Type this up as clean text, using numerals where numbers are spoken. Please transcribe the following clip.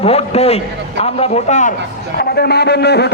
Vote দেই, আমরা voter, আমাদের মা বোনরা।